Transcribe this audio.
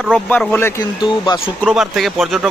রোববার হলে কিন্তু বা শুক্রবার থেকে পর্যটক।